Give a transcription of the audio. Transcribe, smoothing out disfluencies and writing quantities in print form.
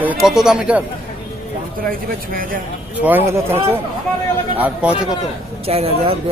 কত দাম এটার? দাম তো রাখছি ভাই 6000। 6000 চাইছে, আর পাওয়া কত? 4000।